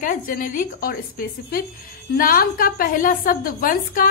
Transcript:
Generic और specific. नाम का पहला शब्द वंश का।